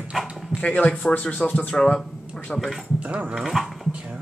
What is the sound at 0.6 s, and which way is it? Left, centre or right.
Speech, left.